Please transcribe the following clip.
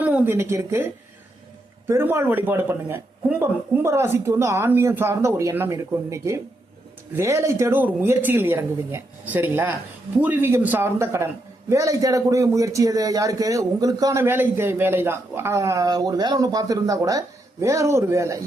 வந்து இன்னைக்கு இருக்கு. பெருமாள் வழிபாடு பண்ணுங்க. கும்பராசிக்கு வந்து ஆன்மீகம் சார்ந்த ஒரு எண்ணம் இருக்கும் இன்னைக்கு. வேலை தேட ஒரு முயற்சிகள் இறங்குவீங்க. சரிங்களா? பூர்வீகம் சார்ந்த கடன், வேலை தேடக்கூடிய முயற்சி எது யாருக்கு? உங்களுக்கான வேலை தான். ஒரு வேலை ஒன்று பார்த்துருந்தா கூட வேற ஒரு வேலை.